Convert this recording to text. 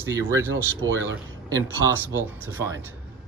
The original spoiler, impossible to find.